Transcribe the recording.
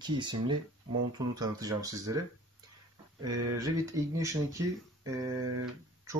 2 isimli montunu tanıtacağım sizlere. Rivet Ignition 2 çok